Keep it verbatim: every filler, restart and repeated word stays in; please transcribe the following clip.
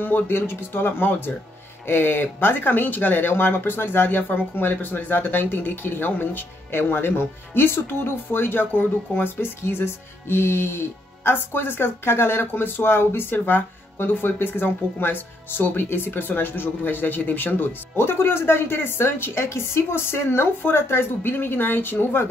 Modelo de pistola Mauser. É, basicamente, galera, é uma arma personalizada e a forma como ela é personalizada dá a entender que ele realmente é um alemão. Isso tudo foi de acordo com as pesquisas e as coisas que a, que a galera começou a observar quando foi pesquisar um pouco mais sobre esse personagem do jogo do Red Dead Redemption dois. Outra curiosidade interessante é que se você não for atrás do Billy McKnight no vagão